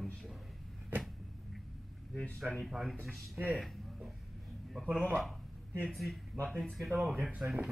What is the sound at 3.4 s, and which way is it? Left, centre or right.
Speech, right.